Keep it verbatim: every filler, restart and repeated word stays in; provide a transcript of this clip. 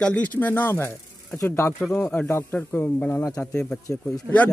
का लिस्ट में नाम है। अच्छा, डॉक्टरों डॉक्टर को बनाना चाहते हैं बच्चे को, इसका या।